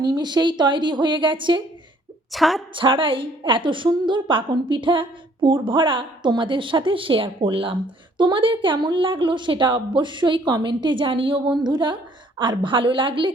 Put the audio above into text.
নিমেষেই তৈরি হয়ে গেছে। ছাঁচ ছাড়াই এত সুন্দর পাকন পিঠা পুর ভরা তোমাদের সাথে শেয়ার করলাম। তোমাদের কেমন লাগলো সেটা অবশ্যই কমেন্টে জানিও বন্ধুরা। আর ভালো লাগলে।